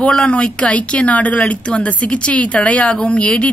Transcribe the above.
Ebola நோய்க்கு ஐக்கிய நாடுகள் அளித்து வந்த சிகிச்சையை தடையாகவும் ஏடி.